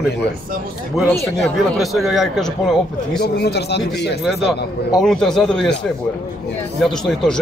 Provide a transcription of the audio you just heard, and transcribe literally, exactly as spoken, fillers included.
Bujara. Bujara uopšte nije bila, pre svega ja kažem ponovo opet nisam Dobro, unutar zadruge niti sam gledao, pa unutar zadruge je sve bujara. Zato što i to.